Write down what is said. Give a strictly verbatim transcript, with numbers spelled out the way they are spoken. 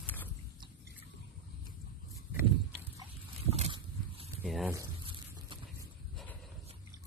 Yan.